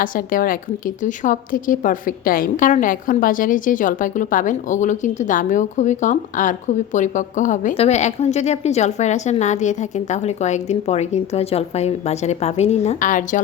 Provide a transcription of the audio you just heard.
আচার দেওয়ার এখন কিন্তু সব থেকে পারফেক্ট টাইম, কারণ এখন বাজারে যে জলপাইগুলো পাবেন ওগুলো কিন্তু দামেও খুবই কম আর খুবই পরিপক্ক হবে। তবে এখন যদি আপনি জলপাইয়ের আচার না দিয়ে থাকেন তাহলে কয়েকদিন পরে কিন্তু আর জলপাই বাজারে পাবেনই না। আর